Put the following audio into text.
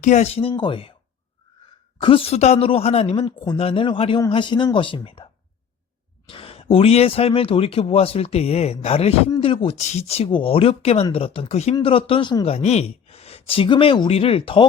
하시는 거예요. 그 수단으로 하나님은 고난을 활용하시는 것입니다. 우리의 삶을 돌이켜 보았을 때에 나를 힘들고 지치고 어렵게 만들었던 그 힘들었던 순간이 지금의 우리를 더